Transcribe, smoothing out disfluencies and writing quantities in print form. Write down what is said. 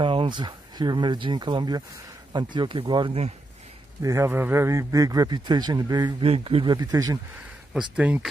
Towns here in Medellin, Colombia, Antioquia Guarne. They have a very big reputation, a very big, good reputation of staying